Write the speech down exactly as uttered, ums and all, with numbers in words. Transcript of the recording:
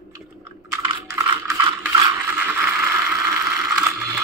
(no speech)